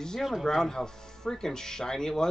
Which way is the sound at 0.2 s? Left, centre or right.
Centre.